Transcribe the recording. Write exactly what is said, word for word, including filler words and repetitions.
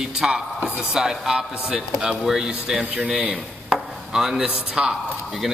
The top is the side opposite of where you stamped your name. On this top, you're gonna